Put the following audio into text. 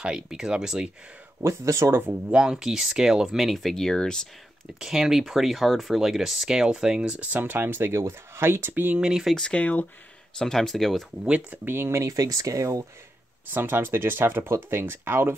Height, because obviously with the sort of wonky scale of minifigures, it can be pretty hard for LEGO to scale things. Sometimes they go with height being minifig scale, sometimes they go with width being minifig scale, sometimes they just have to put things out of